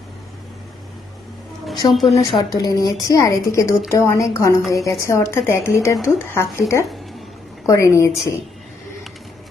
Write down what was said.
সম্পূর্ণ সর তুলে নিয়েছি। আর এদিকে দুধটাও অনেক ঘন হয়ে গেছে, অর্থাৎ 1 লিটার দুধ হাফ লিটার করে নিয়েছি।